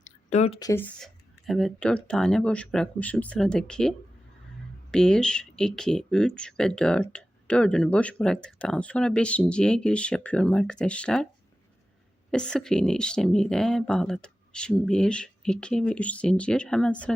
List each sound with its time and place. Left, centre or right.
0.3 s speech: left
0.7 s speech: centre
12.3 s speech: centre